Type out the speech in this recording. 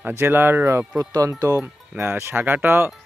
জেলার প্রত্যন্ত সাঘাটা।